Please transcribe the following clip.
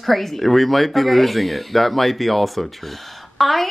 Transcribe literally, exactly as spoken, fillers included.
Crazy. We might be Okay. losing it. That might be also true. I